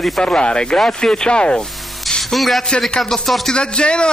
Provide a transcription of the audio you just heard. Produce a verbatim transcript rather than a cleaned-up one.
Di parlare. Grazie, ciao. Un grazie a Riccardo Storti da Genova.